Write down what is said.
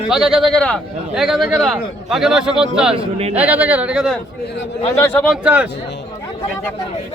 পাকে 1000 1000 পাকে 950 1000 ঠিক আছে 950।